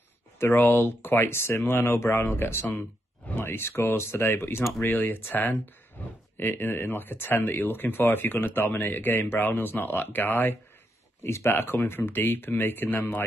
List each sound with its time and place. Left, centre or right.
0.4 s speech: left
6.0 s a sound: left
6.3 s speech: left
11.2 s speech: left